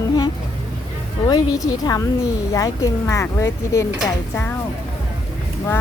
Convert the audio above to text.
แฮะ โอ้ย วิธีทำนี่ยายเก่งมากเลย ตี้เด่นใจ๋เจ้า ว้